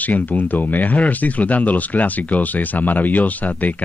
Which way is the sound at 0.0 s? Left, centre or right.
Left.